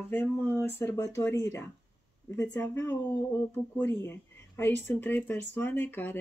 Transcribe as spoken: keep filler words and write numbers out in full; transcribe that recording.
Avem uh, sărbătorirea. Veți avea o, o bucurie. Aici sunt trei persoane care